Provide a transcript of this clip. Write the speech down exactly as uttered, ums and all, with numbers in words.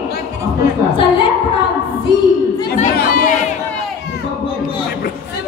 Africa. Sa letrang Z. Zimbabwe.